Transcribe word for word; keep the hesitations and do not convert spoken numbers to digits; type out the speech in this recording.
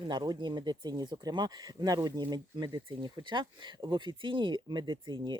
В народній медицині, зокрема в народній медицині. Хоча в офіційній медицині.